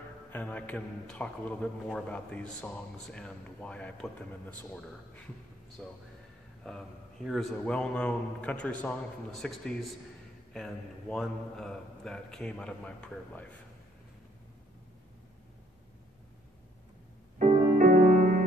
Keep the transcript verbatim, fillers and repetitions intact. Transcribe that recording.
and I can talk a little bit more about these songs and why I put them in this order. So um, here is a well-known country song from the sixties and one uh, that came out of my prayer life.